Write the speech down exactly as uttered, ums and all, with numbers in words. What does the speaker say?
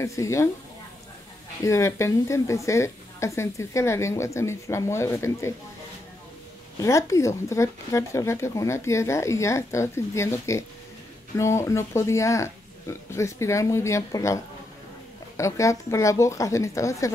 El sillón y de repente empecé a sentir que la lengua se me inflamó de repente rápido, rápido, rápido con una piedra, y ya estaba sintiendo que no, no podía respirar muy bien por la, o sea, por la boca, se me estaba cerrando.